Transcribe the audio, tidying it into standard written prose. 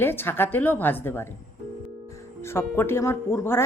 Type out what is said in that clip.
ছাঁকা তেলেও ভাজতে পারেন। সবকটি আমার পুর ভরা।